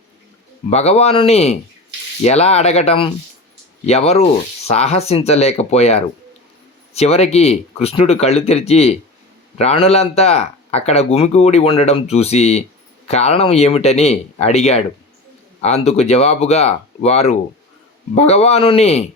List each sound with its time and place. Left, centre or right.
0.7 s speech: left